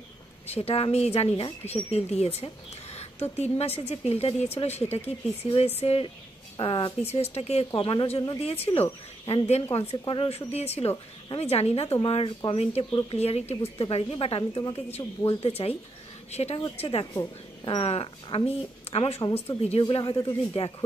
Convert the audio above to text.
সেটা আমি জানি না কিসের পিল দিয়েছে। তো 3 মাসের যে পিলটা দিয়েছিল সেটা কি পিসিওএসটাকে কমানোর জন্য দিয়েছিল and then concept করার ওষুধ দিয়েছিল, আমি জানি না। তোমার কমেন্টে পুরো ক্লিয়ারিটি বুঝতে পারিনি, বাট আমি তোমাকে কিছু বলতে চাই। সেটা হচ্ছে দেখো, আমি আমার সমস্ত ভিডিওগুলো হয়তো তুমি দেখো।